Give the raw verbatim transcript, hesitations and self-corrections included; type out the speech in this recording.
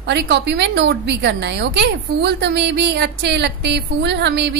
और एक कॉपी में नोट भी करना है। ओके, फूल तुम्हें भी अच्छे लगते, फूल हमें भी।